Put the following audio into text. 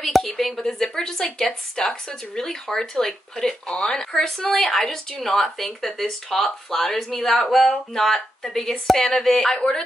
Be keeping, but the zipper just like gets stuck, so it's really hard to like put it on. Personally, I just do not think that this top flatters me that well. Not the biggest fan of it. I ordered